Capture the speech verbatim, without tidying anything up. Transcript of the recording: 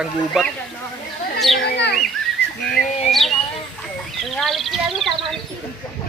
Gubat. Galit sila, no, tama.